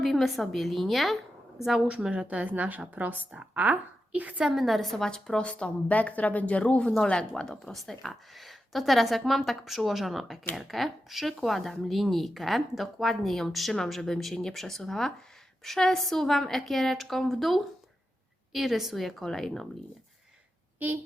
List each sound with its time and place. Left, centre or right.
0.0 s a woman's voice: centre
1.9 s a woman's voice: right
4.5 s a woman's voice: centre
5.5 s a woman's voice: left
7.6 s speech: centre
20.7 s a woman's voice: right